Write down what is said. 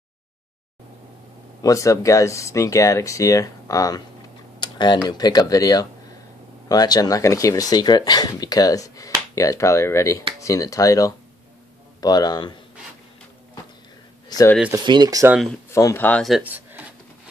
What's up, guys? Sneak Addicts here. I had a new pickup video. Well, actually, I'm not going to keep it a secret because you guys probably already seen the title. But, so it is the Phoenix Sun Foamposites.